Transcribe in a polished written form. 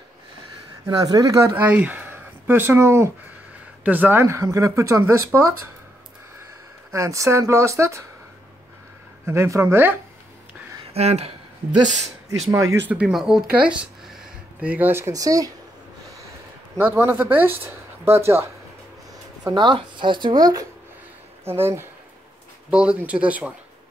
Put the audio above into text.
And I've really got a personal design I'm going to put on this part and sandblast it, and then from there. And this is my used to be my old case. There you guys can see, not one of the best, but yeah, for now it has to work, and then build it into this one.